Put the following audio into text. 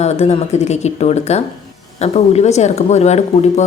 അത് നമുക്കിതിലേക്ക് ഇട്ട് കൊടുക്കാം. അപ്പോൾ ഉലുവ ചേർക്കുമ്പോൾ ഒരുപാട് കൂടി.